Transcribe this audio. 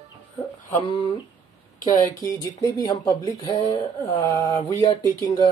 हम क्या है कि जितने भी हम पब्लिक हैं, we are taking